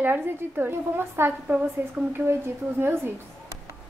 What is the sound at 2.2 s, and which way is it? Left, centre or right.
Speech, right.